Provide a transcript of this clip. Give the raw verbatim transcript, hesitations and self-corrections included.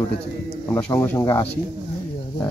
উঠেছে। আমরা সঙ্গে সঙ্গে আসি।